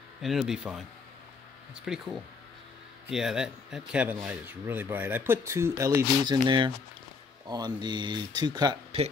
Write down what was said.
And it'll be fine. It's pretty cool. Yeah, that cabin light is really bright. I put two LEDs in there on the two cockpit.